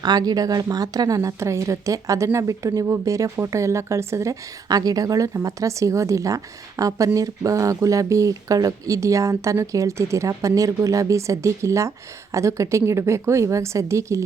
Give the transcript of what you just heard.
ಆ ಗಿಡಗಳು ಮಾತ್ರ ನನ್ನ ಹತ್ರ ಇರುತ್ತೆ. ಅದನ್ನು ಬಿಟ್ಟು ನೀವು ಬೇರೆ ಫೋಟೋ ಎಲ್ಲ ಕಳಿಸಿದ್ರೆ ಆ ಗಿಡಗಳು ನಮ್ಮ ಹತ್ರ ಸಿಗೋದಿಲ್ಲ. ಪನ್ನೀರ್ ಗುಲಾಬಿಗಳು ಇದೆಯಾ ಅಂತಲೂ ಕೇಳ್ತಿದ್ದೀರಾ. ಪನ್ನೀರ್ ಗುಲಾಬಿ ಸದ್ಯಕ್ಕಿಲ್ಲ, ಅದು ಕಟಿಂಗ್ ಇಡಬೇಕು, ಇವಾಗ ಸದ್ಯಕ್ಕಿಲ್ಲ.